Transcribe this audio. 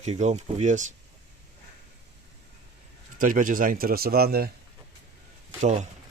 Takich gołąbków jest. Ktoś będzie zainteresowany, to